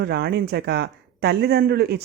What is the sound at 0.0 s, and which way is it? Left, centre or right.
Speech, right.